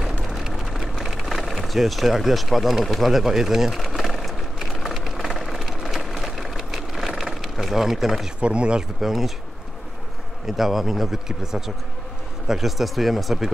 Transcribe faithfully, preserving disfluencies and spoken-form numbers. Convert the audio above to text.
Gdzie jeszcze jak deszcz pada, no to zalewa jedzenie. Kazała mi tam jakiś formularz wypełnić i dała mi nowiutki plecaczek. Także stestujemy sobie go.